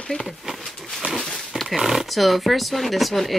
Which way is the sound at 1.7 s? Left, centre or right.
Centre.